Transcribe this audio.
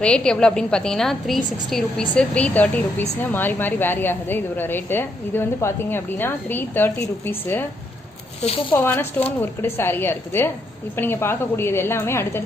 Rate எவ்வளோ அப்படின்னு பார்த்தீங்கன்னா 360 ருபீஸு, 330 ருபீஸ்னு மாறி மாறி வேரி ஆகுது இது ஒரு ரேட்டு. இது வந்து பார்த்தீங்க அப்படின்னா 330 ருபீஸு. ஸோ சூப்பரான ஸ்டோன் ஒர்க்குடு சாரியாக இருக்குது. இப்போ நீங்கள் பார்க்கக்கூடியது எல்லாமே அடுத்தடுத்து.